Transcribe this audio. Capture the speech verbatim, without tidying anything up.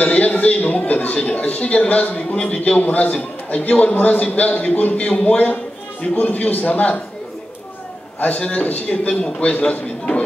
العيال زي نمو بتاعت الشجرة، الشجر لازم يكون عنده جو مناسب، الجو المناسب ده يكون فيه مويه، يكون فيه سماد. عشان الشجر تنمو كويس لازم يدوا.